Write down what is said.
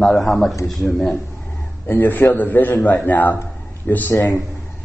Matter how much you zoom in. In your field of vision right now, you're seeing